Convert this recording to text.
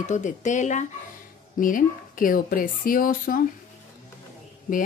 De tela, miren, quedó precioso. Vean.